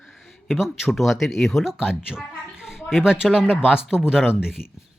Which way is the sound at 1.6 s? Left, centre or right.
Centre.